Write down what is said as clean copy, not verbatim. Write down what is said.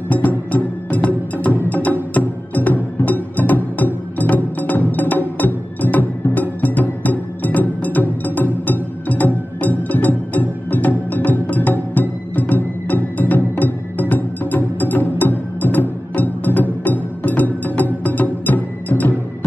(no speech)